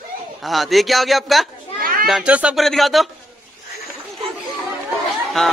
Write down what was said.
हाँ, तो ये क्या हो गया आपका डांस। चलो सब करके दिखा दो। हाँ।